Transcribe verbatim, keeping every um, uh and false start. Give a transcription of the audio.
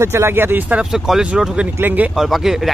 चला गया तो इस तरफ से कॉलेज रोड होकर निकलेंगे और बाकी।